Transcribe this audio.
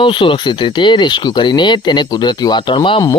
સુરક્ષિત રીતે રેસ્ક્યુ કરીને તેને કુદરતી વાતાવરણમાં.